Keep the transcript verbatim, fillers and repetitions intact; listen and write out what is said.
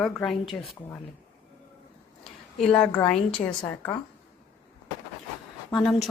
Grind చేసుకోవాలి. ఇలా grind చేశాక మనం.